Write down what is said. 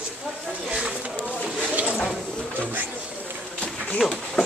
გიო.